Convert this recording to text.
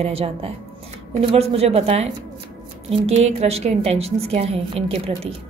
रह जाता है। यूनिवर्स मुझे बताएं इनके क्रश के इंटेंशंस क्या हैं इनके प्रति।